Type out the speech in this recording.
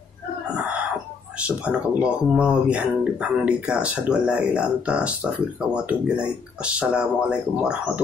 Subhanakallahumma wa bihamdika asyhadu an la ilaha illa anta astaghfiruka wa atubu ilaik. Assalamualaikum warahmatullahi.